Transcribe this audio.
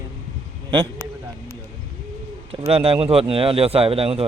ฮะ จะไปด่านขุนทดนี่แหล้ว เลี้ยวซ้ายไปด่านขุนทด